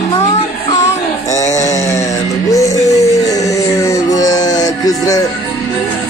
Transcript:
N. Wih, bagus, Rek.